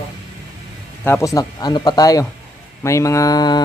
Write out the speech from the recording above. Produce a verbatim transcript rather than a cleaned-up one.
Tapos na, ano pa tayo? May mga.